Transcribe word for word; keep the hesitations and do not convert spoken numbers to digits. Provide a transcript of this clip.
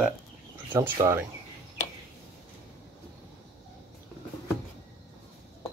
That for jump starting.